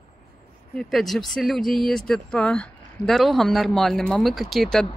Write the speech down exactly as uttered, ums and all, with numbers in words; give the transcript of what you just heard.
И опять же, все люди ездят по дорогам нормальным, а мы какие-то.